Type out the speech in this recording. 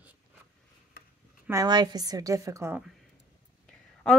My life is so difficult.